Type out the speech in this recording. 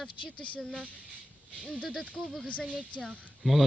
Вчитися на додаткових заняттях.